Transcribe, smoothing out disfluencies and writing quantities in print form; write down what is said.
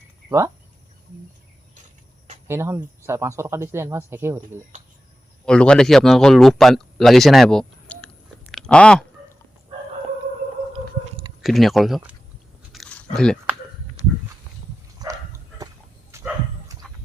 লোৱা। সেইদিনাখন 500 টকা দিছিলে, এডভান্স, শেষেই হৈ থাকিলে। কল টুকুৰা দেখি আপোনালোকৰ লোভ লাগিছে নাই বাৰু? অঁ, কি ধুনীয়া কল চাওক, দেখিলে?